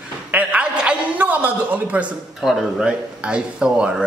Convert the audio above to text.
And I know I'm not the only person thought it, right? I thought, right?